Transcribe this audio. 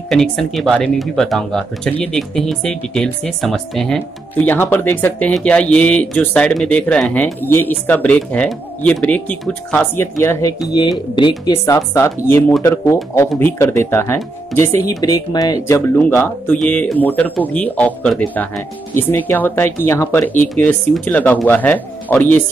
Connection के बारे में भी बताऊंगा। तो चलिए देखते हैं, इसे डिटेल से समझते हैं। तो यहाँ पर देख सकते हैं क्या ये जो साइड में देख रहे हैं ये इसका ब्रेक है। ये ब्रेक की कुछ खासियत यह है कि ये ब्रेक के साथ साथ ये मोटर को ऑफ भी कर देता है। जैसे ही ब्रेक मैं जब लूंगा तो ये मोटर को भी ऑफ कर देता है। इसमें क्या होता है कि यहाँ पर एक स्विच लगा हुआ है और ये